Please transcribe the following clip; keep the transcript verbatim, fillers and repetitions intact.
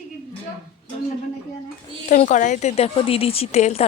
তো আমি কড়াইতে দেখো দিয়ে দিচ্ছি তেল।